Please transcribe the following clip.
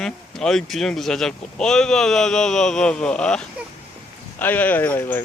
응? 아이, 균형도 잘 잡고. 어이구, 아이고, 아이고, 아이고, 아이고. 아. 아이고, 아이고, 아이고, 아이고.